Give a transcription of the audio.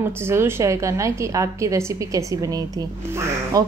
मुझसे ज़रूर शेयर करना कि आपकी रेसिपी कैसी बनी थी।